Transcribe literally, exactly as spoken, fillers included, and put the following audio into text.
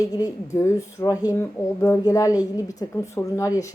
İlgili göğüs, rahim, o bölgelerle ilgili bir takım sorunlar yaşayabilirsiniz.